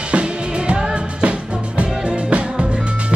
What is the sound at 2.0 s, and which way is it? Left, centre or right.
Music, right.